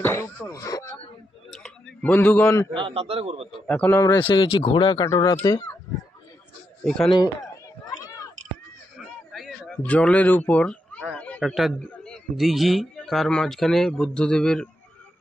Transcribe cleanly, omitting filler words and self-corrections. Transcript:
বন্ধুগণ, এখন আমরা এসে গেছি ঘোড়া কাটোরাতে। এখানে জলের উপর একটা দিঘি, তার মাঝখানে বুদ্ধদেবের।